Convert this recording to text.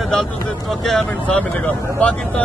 अदालतों से तवक्को है हमें इंसाफ मिलेगा। पाकिस्तान।